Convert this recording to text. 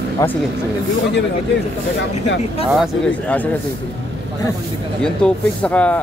Ah, sige, sige. Ah, sige, ah, sige, sige, sige. Yung tupig saka.